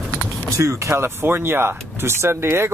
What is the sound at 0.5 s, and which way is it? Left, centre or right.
Speech, right.